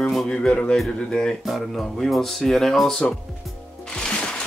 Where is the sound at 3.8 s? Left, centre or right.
Centre.